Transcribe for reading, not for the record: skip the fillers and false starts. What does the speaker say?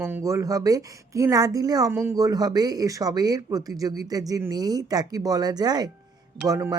মঙ্গল হবে কি না দিলে অমঙ্গল হবে, এসবের প্রতিযোগিতা যে নেই তা কি বলা যায়?